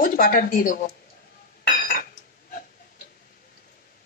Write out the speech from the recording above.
Butter দিয়ে দেবো।